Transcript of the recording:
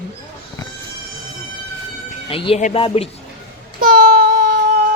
ये है બાબડી.